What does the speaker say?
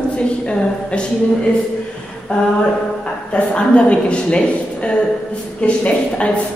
Erschienen ist, das andere Geschlecht, das Geschlecht als